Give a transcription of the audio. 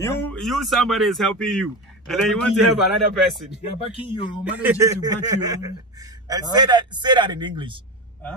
You somebody is helping you, and then you want to help another person. They are backing you, managing to back you. And say that in English.